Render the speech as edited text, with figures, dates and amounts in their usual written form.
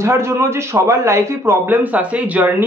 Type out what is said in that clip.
বোঝার জন্য যে সবার লাইফে প্রবলেমস আসে, এই জার্নি।